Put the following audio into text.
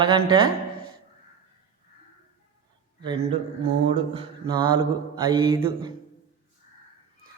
ఎలాగంటే 2 3 4 5.